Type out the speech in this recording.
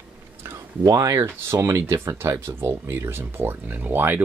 Why are so many different types of voltmeters important, and why do